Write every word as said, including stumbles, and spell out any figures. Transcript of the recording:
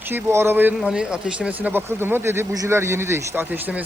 Ki bu arabanın hani ateşlemesine bakıldı mı dedi, bujiler yeni değişti. Ateşlemesi.